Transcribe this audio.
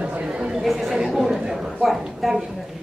Ese es el punto. Bueno, está bien.